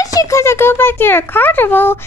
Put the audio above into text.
You could go back to your carnival.